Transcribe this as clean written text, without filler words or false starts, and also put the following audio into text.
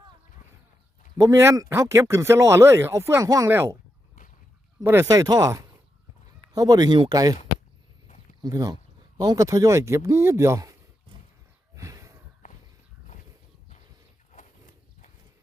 บ่แม่นเฮาเก็บขึ้นเสล้อเลย เอาเฟืองห้องแล้ว บ่ได้ใส่ท่อ เฮาบ่ได้หิวไกล พี่น้อง เราก็ทยอยเก็บนิดเดียว